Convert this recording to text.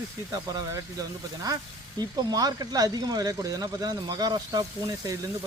சீதாப்பழம் வெரைட்டியில் வந்து பார்த்தீங்கன்னா இப்போ மார்க்கெட்டில் அதிகமாக விளையக்கூடியது என்ன பார்த்தீங்கன்னா இந்த மகாராஷ்டிரா பூனே சைட்லேருந்து.